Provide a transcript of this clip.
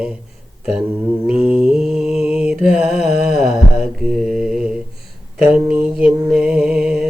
தண்ணீராகு தனி என்ன.